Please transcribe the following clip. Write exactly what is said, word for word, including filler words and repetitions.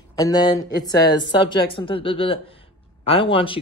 And then it says subject, something, blah, blah, blah. I want you